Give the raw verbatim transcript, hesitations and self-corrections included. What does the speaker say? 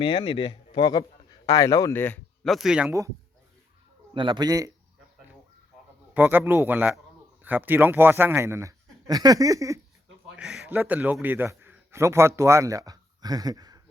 แม่นนี่เด้พ่อกับอ้ายเรานั่นเด้เราซื้อหยังบุ นั่นล่ะพ่อใหญ่ พ่อกับลูกนั่นล่ะครับ ที่หลวงพ่อสั่งให้นั่นน่ะ แล้วตลกดีตัวหลวงพ่อตัวนั่นแหละ